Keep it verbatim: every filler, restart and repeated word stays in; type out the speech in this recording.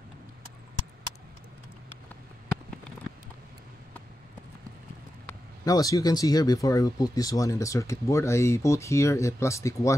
Now, as you can see here, before I will put this one in the circuit board, I put here a plastic